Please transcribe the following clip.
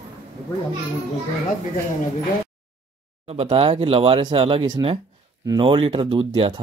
भाई हम तो बोलते हैं बात बिका या ना बिका। बताया कि लवारे से अलग इसने 9 लीटर दूध दिया था।